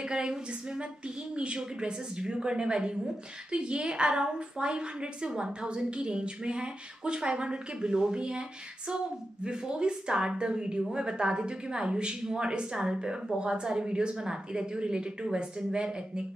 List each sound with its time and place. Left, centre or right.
0.0 s a woman's voice: centre